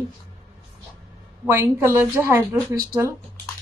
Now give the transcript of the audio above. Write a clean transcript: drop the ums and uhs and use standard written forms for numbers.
Wine कलरचे hydro crystal.